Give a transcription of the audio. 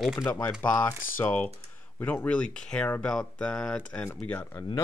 Opened up my box, so we don't really care about that. And we got another.